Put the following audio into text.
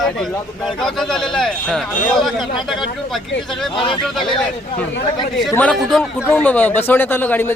बेळगावचा झालेला आहे आणि आम्हाला कर्नाटकातून बाकीचे सगळे महाराष्ट्रात झालेले आहेत. तुम्हाला कुठून कुठून बसवण्यात आलं गाडीमध्ये?